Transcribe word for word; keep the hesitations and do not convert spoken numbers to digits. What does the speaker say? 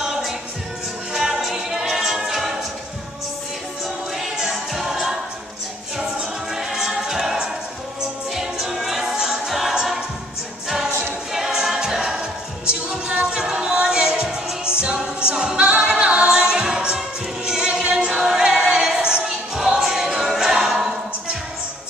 Two o'clock in the morning, something's on my mind. Can't get no rest, walking around.